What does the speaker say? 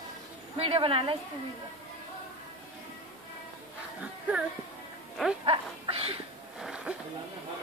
Video बना ले इसकी वीडियो।